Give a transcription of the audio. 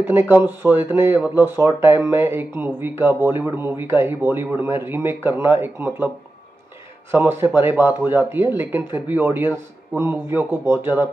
इतने मतलब short time में एक मूवी का, बॉलीवुड मूवी का ही बॉलीवुड में रीमेक करना एक मतलब समझ से परे बात हो जाती है। लेकिन फिर भी ऑडियंस उन मूवियों को बहुत ज़्यादा।